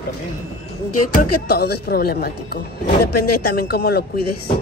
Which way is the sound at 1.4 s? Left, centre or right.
Left.